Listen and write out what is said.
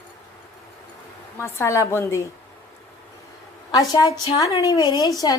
मसाला बुंदी. अशा छान आणि व्हेरिएशन.